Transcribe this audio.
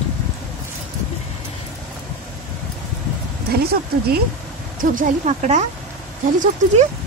झाली झोप तुझी? झोप झाली माकडा? झाली झोप तुझी?